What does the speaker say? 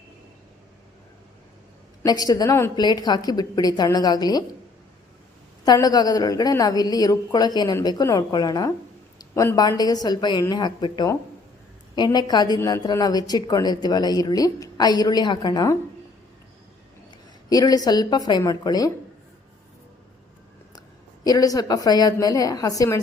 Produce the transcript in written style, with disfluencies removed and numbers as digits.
Next ಇದನ್ನು ಒಂದು ಪ್ಲೇಟ್ಗೆ ಹಾಕಿ ಬಿಟ್ಬಿಡಿ, ತಣ್ಣಗಾಗಲಿ. ತಣ್ಣಗಾಗೋದ್ರೊಳಗಡೆ ನಾವಿಲ್ಲಿ ರುಬ್ಕೊಳ್ಳೋಕೆ ಏನೇನು ಬೇಕು ನೋಡ್ಕೊಳ್ಳೋಣ. ಒಂದು ಬಾಂಡಿಗೆ ಸ್ವಲ್ಪ ಎಣ್ಣೆ ಹಾಕಿಬಿಟ್ಟು, ಎಣ್ಣೆ ಕಾದಿದ ನಂತರ ನಾವು ಹೆಚ್ಚಿಟ್ಕೊಂಡಿರ್ತೀವಲ್ಲ ಈರುಳ್ಳಿ, ಆ ಈರುಳ್ಳಿ ಹಾಕೋಣ. ಈರುಳ್ಳಿ ಸ್ವಲ್ಪ ಫ್ರೈ ಮಾಡ್ಕೊಳ್ಳಿ. ಈರುಳ್ಳಿ ಸ್ವಲ್ಪ ಫ್ರೈ ಆದಮೇಲೆ ಹಸಿಮೆಣಸು.